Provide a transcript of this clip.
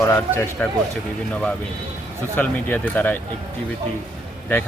করার চেষ্টা করছে বিভিন্নভাবে। সোশ্যাল মিডিয়াতে তারা অ্যাক্টিভিটি দেখা।